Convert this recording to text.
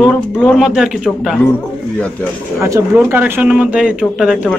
Blur মধ্যে আর কি চোখটা, ব্লুর ইয়াতে আর কি। আচ্ছা, ব্লোর কারেকশনের মধ্যে এই চোখটা দেখতে পাচ্ছেন।